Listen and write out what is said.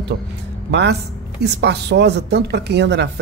Mas espaçosa tanto para quem anda na frente.